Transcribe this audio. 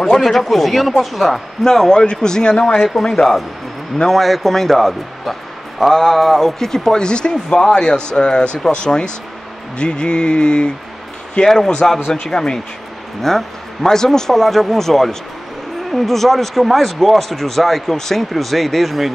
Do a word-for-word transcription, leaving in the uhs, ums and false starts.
Óleo de cozinha eu não posso usar? Não, óleo de cozinha não é recomendado. Uhum. Não é recomendado. Tá. Ah, o que que pode... Existem várias é, situações de, de que eram usadas antigamente, né? Mas vamos falar de alguns óleos. Um dos óleos que eu mais gosto de usar e que eu sempre usei desde o meu